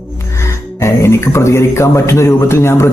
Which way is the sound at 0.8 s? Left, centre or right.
Left.